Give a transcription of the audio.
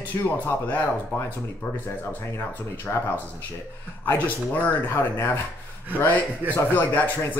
Two, on top of that, I was buying so many Percocets. I was hanging out in so many trap houses and shit. I just learned how to navigate, right? Yeah. So I feel like that translates.